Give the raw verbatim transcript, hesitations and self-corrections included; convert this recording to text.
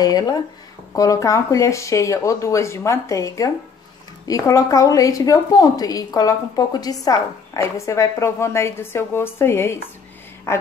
Colocar uma colher cheia ou duas de manteiga e colocar o leite e ver o ponto. E coloca um pouco de sal. Aí você vai provando aí do seu gosto aí, é isso.